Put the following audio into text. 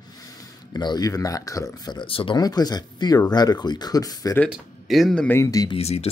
You know, even that couldn't fit it. So the only place I theoretically could fit it in the main DBZ